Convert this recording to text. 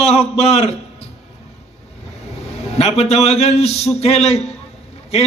Akbar. Na petawagen su kailay